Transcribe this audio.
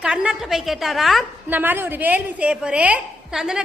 கண்ணற்ற போய் கேட்டாரா, இந்த மாதிரி ஒரு வேள்வி செய்ய போறேன், சந்தன.